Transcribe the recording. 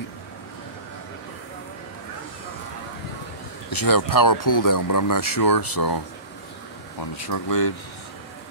It should have power pull down, but I'm not sure, so on the trunk lid.